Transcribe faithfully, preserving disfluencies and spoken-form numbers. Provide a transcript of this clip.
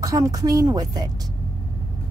Come clean with it.